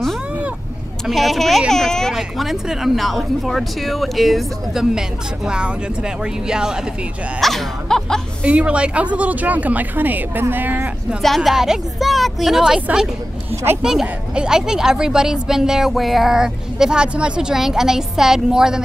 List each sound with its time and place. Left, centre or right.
1.0 s speech: centre
2.1 s speech: centre
7.3 s speech: centre
8.5 s a woman's voice: centre
11.2 s speech: centre
13.8 s a woman's voice: centre